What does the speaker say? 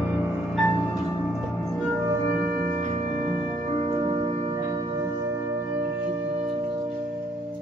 (no speech)